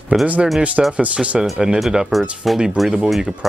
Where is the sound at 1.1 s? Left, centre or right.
Right.